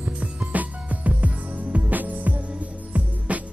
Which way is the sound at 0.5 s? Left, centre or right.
Right.